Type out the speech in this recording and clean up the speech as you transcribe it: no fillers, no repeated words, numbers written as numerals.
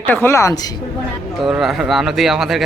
একটা খোলো, আনছি। তো রানুদি আমাদের।